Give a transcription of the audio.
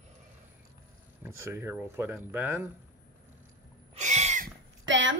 Let's see here. We'll put in Ben. Ben.